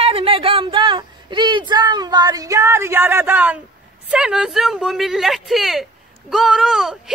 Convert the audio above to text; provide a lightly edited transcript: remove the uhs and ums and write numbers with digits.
Hər məqamda ricam var yar yaradan, sən özün bu milləti qoru.